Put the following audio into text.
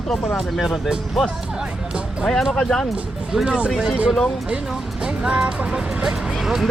Tropa natin meron din. Boss, may ano ka dyan? 23C gulong. Ayun oh. Ay, na pang mountain bike.